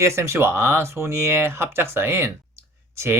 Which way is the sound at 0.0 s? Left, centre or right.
Right.